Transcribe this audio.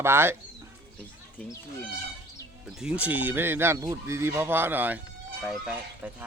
ไบร์ท ไปทิ้งขี้มาครับ ไปทิ้งฉี่ไม่ได้นั่นพูดดีๆเพราะๆหน่อย ไปท่า